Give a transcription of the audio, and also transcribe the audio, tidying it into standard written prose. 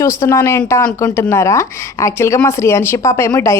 చూస్తున్నానేంటా అనుకుంటున్నారా? యాక్చువల్గా మా శ్రీయాన్షి పాప ఏమో.